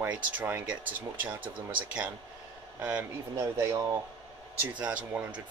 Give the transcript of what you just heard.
Way to try and get as much out of them as I can, even though they are 2100